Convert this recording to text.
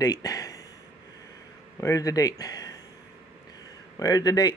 Date. Where's the date? Where's the date?